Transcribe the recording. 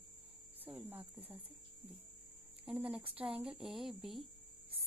So we'll mark this as a B. And in the next triangle A, B, C.